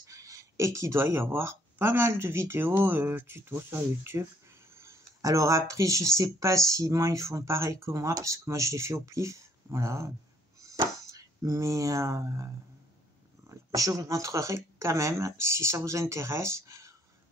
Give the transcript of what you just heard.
et qui doit y avoir pas mal de vidéos tutos sur YouTube. Alors après, je sais pas si moi ils font pareil que moi, parce que moi je l'ai fait au pif, voilà. Mais je vous montrerai quand même si ça vous intéresse.